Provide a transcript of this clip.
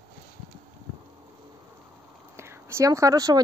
Всем хорошего.